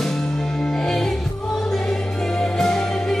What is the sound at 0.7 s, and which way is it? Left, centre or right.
Music, centre.